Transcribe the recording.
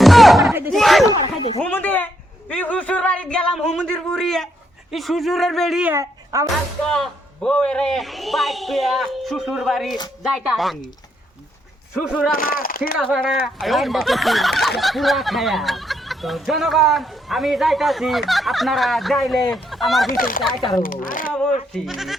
হুমুদি এই শ্বশুর বাড়িতে গেলাম, হুমুদির বুড়িয়ে এই শ্বশুরের বেরিয়ে আমার তো বউয়ের বাইক পেয়া শ্বশুর বাড়ি যাইতাছি। শ্বশুর আমার ছিড়া ফাড়া পুরা খায়া। তো জনগণ, আমি যাইতাছি, আপনারা যাইলে আমার পিছনে যাইতারো। অবশ্যই।